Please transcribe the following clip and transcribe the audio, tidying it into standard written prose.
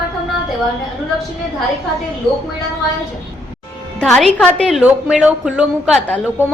આઠમના તહેવારને અનુલક્ષીને ધારી ખાતે લોકમેળાનું આયોજન. ધારી ખાતે લોકમેળો ખુલ્લો મુકાતા લોકોમાં.